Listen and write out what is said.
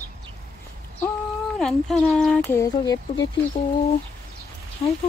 란타나 계속 예쁘게 피고. 아이고.